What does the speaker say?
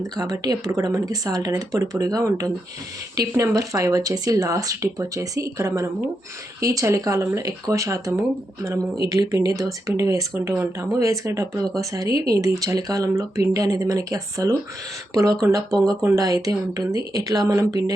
కాబట్టి ఎప్పుడు కూడా మనకి సాల్ట్ అనేది పొడి పొడిగా ఉంటుంది. టిప్ నెంబర్ 5 వచ్చేసి, లాస్ట్ టిప్ వచ్చేసి, ఇక్కడ మనము ఈ చలికాలంలో ఎక్కువ శాతము మనము ఇడ్లీ పిండి, దోశ పిండి వేసుకుంటూ ఉంటాము. వేసుకునేటప్పుడు ఒక్కోసారి ఇది చలికాలంలో పిండి అనేది మనకి అస్సలు పులవకుండా పొంగకుండా అయితే ఉంటుంది. ఎట్లా మనం పిండి